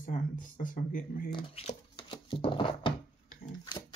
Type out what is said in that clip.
That's what I'm getting right here. Okay.